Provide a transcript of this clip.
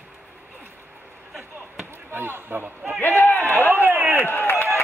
Aj, brawa. Jeden! Palony!